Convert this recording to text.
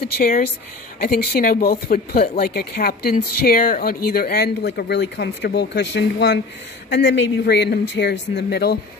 The chairs, I think she and I both would put like a captain's chair on either end, like a really comfortable cushioned one, and then maybe random chairs in the middle.